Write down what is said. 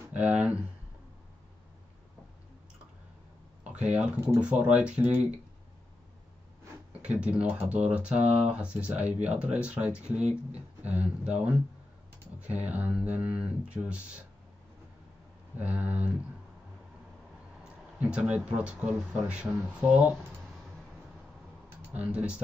Okay, halkan ku dhufo, right click, kadibna waxaad doorataa, waxaad siisaa IP address, right click and down. Okay, and then choose and Internet Protocol version 4 and then.